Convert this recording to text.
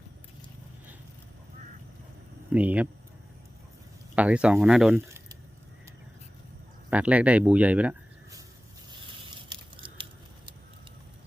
นี่ครับ ปากที่สองของน้าดน ปากแรกได้บูใหญ่ไปแล้ว